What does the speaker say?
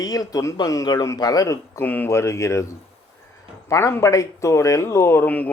துன்பங்களும் பலருக்கும் வருகிறது. பணம் படைத்தோர் எல்லோரும்.